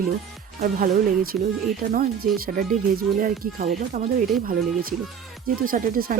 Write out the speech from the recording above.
আর ভালোও লেগেছিলো। এটা নয় যে স্যাটারডে ভেজ বলে আর কি খাবো, বাট আমাদের এটাই ভালো লেগেছিলো, যেহেতু স্যাটারডে।